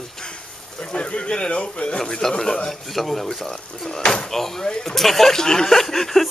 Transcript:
I could get it open. No, we stopped that. We stopped that. We saw that. We saw that. Oh, fuck you.